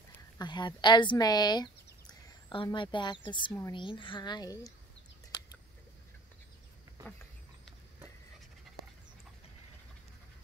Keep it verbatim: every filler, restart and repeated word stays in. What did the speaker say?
I have Esme on my back this morning. Hi.